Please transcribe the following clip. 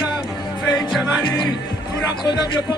Fake منی. کورم خودم یه.